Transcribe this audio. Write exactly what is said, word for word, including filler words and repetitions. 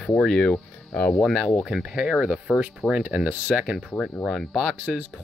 For you, uh, one that will compare the first print and the second print run boxes.